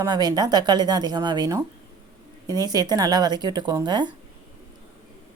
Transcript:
வேண்டாம், தக்காளி தான் அதிகமாக வேணும். இதையும் சேர்த்து நல்லா வதக்கி விட்டுக்கோங்க.